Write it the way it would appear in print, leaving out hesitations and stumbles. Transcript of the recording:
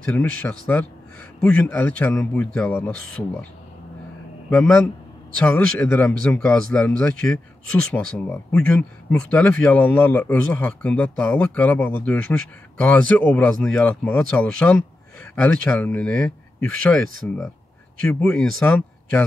İtirmiş şəxslər bu gün Əli Kərimlinin bu iddialarına susurlar. Və mən çağırış edirəm bizim qazilərimizə ki, susmasınlar. Bu gün müxtəlif yalanlarla özü haqqında Dağlıq Qarabağda döyüşmüş qazi obrazını yaratmağa çalışan Əli Kərimlini ifşa etsinlər ki, bu insan.